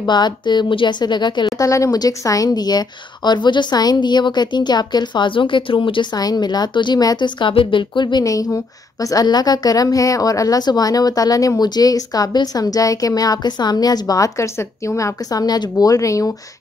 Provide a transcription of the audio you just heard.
बाद मुझे ऐसा लगा कि अल्लाह ताला ने मुझे एक साइन दिया है और वो जो साइन दिया है वो कहती हैं कि आपके अल्फाजों के थ्रू मुझे साइन मिला। तो जी मैं तो इस काबिल बिल्कुल भी नहीं हूँ, बस अल्लाह का करम है और अल्लाह सुब्हानहू व तआला ने मुझे इस काबिल समझा है कि मैं आपके सामने आज बात कर सकती हूँ, मैं आपके सामने आज बोल रही हूँ।